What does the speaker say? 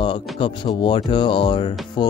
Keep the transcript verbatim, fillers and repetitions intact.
Cups of water or four.